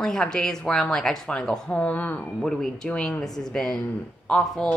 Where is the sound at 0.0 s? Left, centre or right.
Centre; by 2.1 s left.